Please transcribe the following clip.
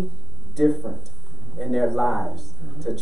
different in their lives to